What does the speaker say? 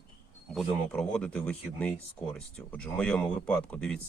Будемо проводити вихідний з користю. Отже, в моєму випадку, дивіться.